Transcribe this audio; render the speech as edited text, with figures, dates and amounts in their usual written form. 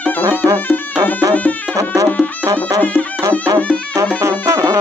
(no speech)